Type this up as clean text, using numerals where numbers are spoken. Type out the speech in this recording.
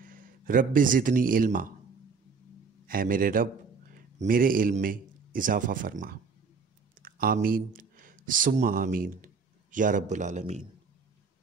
Rabbi ज़िदनी इल्मा, ऐ मेरे रब मेरे इल्म में इज़ाफ़ा फ़रमा। आमीन सुम्मा आमीन या रब्बुल आलमीन।